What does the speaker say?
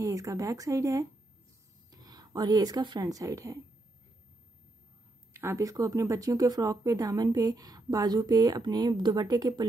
ये इसका back side है और ये इसका फ्रंट साइड है। आप इसको अपने बच्चियों के फ्रॉक पे, दामन पे, बाजू पे, अपने दुपट्टे के।